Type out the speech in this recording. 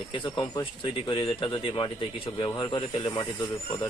কেঁচো কম্পোস্ট তৈরি করে যেটা যদি মাটিতে কৃষক ব্যবহার করে তাহলে মাটির জৈব পদার্থ।